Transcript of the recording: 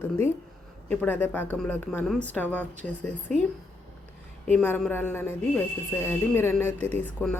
ఇప్పుడు అదే పాకంలోకి మనం స్టవ్ ఆఫ్ చేసేసి ఈ మరమరాలను అనేది వేసేసేయాలి. మీరు ఎన్నైతే తీసుకున్నారో.